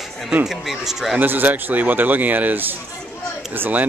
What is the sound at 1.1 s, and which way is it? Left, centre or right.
Speech, right.